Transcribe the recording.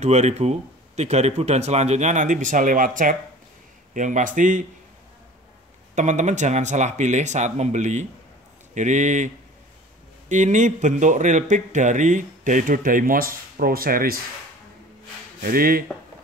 2000, 3000 dan selanjutnya nanti bisa lewat chat. Yang pasti teman-teman jangan salah pilih saat membeli. Jadi ini bentuk real pick dari Daido Daimos Pro Series. Jadi